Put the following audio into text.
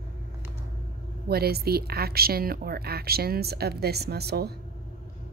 What is the action or actions of this muscle?